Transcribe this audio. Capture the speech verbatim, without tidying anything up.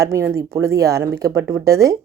Army வந்து இப்பொழுதே ஆரம்பிக்கப்பட்டு விட்டது.